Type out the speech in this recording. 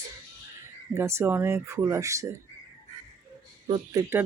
গাছে অনেক ফুল আসছে। প্রত্যেকটা।